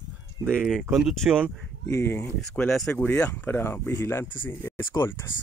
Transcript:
de conducción y escuela de seguridad para vigilantes y escoltas.